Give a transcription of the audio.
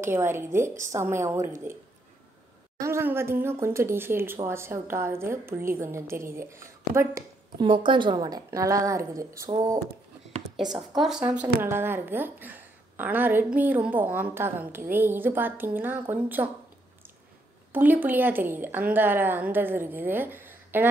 ஓகேவாக இருக்குது, செம்மையாகவும் இருக்குது. சாம்சங் பார்த்திங்கன்னா கொஞ்சம் details wash out ஆகுது, புள்ளி கொஞ்சம் தெரியுது. பட் மொக்கன்னு சொல்ல மாட்டேன், நல்லா தான் இருக்குது. So yes of course Samsung நல்லா தான் இருக்குது. ஆனால் ரெட்மி ரொம்ப வார்ம்த்தாக காமிக்குது. இது பார்த்தீங்கன்னா கொஞ்சம் புள்ளி புள்ளியாக தெரியுது, அந்த அந்த இது இருக்குது. ஏன்னா.